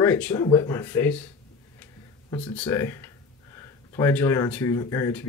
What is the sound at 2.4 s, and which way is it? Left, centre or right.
Speech, centre.